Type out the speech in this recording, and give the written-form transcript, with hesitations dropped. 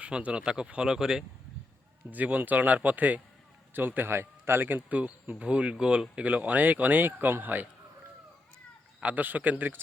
জন্য তাকে ফলো করে জীবন চালনার পথে চলতে হয়, তাহলে কিন্তু ভুল গোল এগুলো অনেক অনেক কম হয়। আদর্শকেন্দ্রিক।